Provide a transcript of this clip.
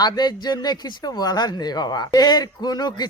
তাদের জন্য কিছু বলার নেই বাবা, এর কোনো কিছু।